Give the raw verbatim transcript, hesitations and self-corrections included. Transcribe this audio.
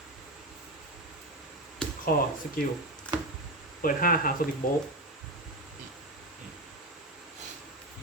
คอสกิล เปิดห้าหาโซนิกโบ